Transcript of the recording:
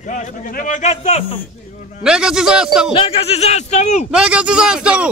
Nemoj gazit zastavu! Ne gazi zastavu! Ne gazi zastavu! Ne gazi zastavu!